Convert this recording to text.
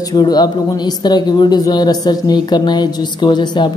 Video. आप लोगों ने इस तरह की वीडियोस वगैरह सर्च नहीं करना है जिसकी वजह से आप।